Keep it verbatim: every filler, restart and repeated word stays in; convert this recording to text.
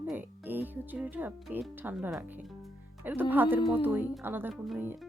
এই খিচুড়িটা পেট ঠান্ডা রাখে। এটা তো ভাতের মতোই, আলাদা কোনো।